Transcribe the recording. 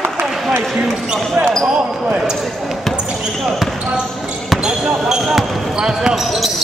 Play, Q. Ball play. Lights out, lights out. Lights out.